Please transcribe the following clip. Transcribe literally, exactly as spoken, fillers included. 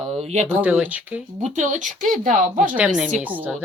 Як Бутилочки. Бутилочки, да, бажане темне стекло. Місто.